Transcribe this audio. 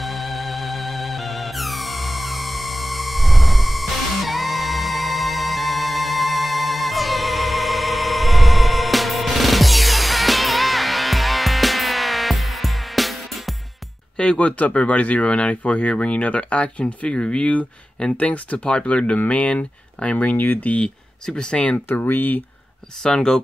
Hey, what's up everybody, Zero94 here, bringing you another action figure review, and thanks to popular demand, I am bringing you the Super Saiyan 3 Son Goku.